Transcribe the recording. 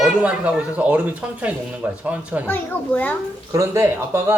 얼음한테 가고 있어서 얼음이 천천히 녹는 거야. 천천히. 이거 뭐야? 그런데 아빠가.